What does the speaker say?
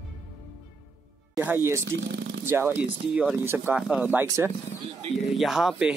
यहाँ ESD, जावा ESD और ये सब का बाइक्स है। यहाँ पे।